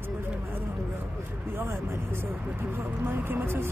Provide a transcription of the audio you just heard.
Boyfriend, my other homegirl, we all had money. So when people with money came up to us.